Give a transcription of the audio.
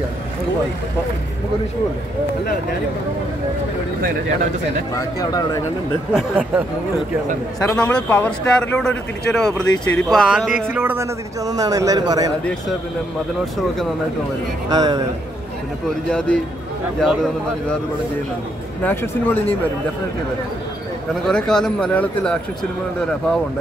നമുക്ക് ഒരു ഇഷ്യൂ. ബാക്കി അവിടെ അവിടെ കണ്ടുണ്ട്. സാറേ, നമ്മൾ പവർ സ്റ്റാറിലൂടെ ഒരു തിരിച്ചുവരവ് പ്രതീക്ഷിച്ചത്, ഇപ്പൊ RDXലൂടെ തന്നെ തിരിച്ചു വന്നെന്നാണ് എല്ലാവരും പറയുന്നത്. RDX പിന്നെ മദനോത്സവമൊക്കെ നന്നായിട്ട് വരും. അതെ അതെ. പിന്നെ ഇപ്പോൾ ഒരു ജാതി ജാതകം എന്ന് പറഞ്ഞ് വേറൊരു പടം ചെയ്യുന്നുണ്ട്. പിന്നെ ആക്ഷൻ സിനിമകൾ ഇനിയും വരും, ഡെഫിനറ്റ്ലി വരും. കാരണം കുറേ കാലം മലയാളത്തിൽ ആക്ഷൻ സിനിമകളുടെ ഒരു അഭാവം.